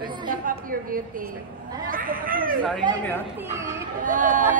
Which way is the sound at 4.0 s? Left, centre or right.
Right.